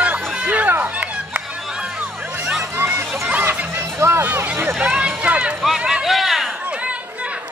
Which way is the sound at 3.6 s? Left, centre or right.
Right.